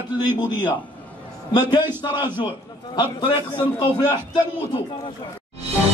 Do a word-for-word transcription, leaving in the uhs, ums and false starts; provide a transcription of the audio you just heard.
الليمونيه، ما كاينش تراجع، هاد الطريق خصنا نبقاو فيها حتى نموتوا.